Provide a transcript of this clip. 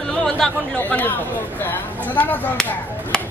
வந்து அக்கௌண்ட்ல உட்காந்துருக்கோம்.